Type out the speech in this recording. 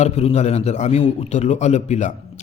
फिरून झाल्यानंतर आम्ही उतरलो आलप्पीला.